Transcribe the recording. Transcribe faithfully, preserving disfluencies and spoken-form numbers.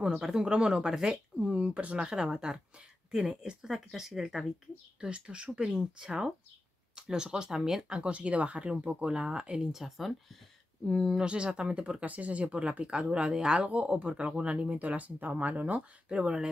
Bueno, parece un cromo, no, parece un personaje de Avatar. Tiene esto de aquí así del tabique, todo esto súper hinchado. Los ojos también han conseguido bajarle un poco la, el hinchazón. No sé exactamente por qué así es, si ha sido por la picadura de algo o porque algún alimento le ha sentado mal o no. Pero bueno, le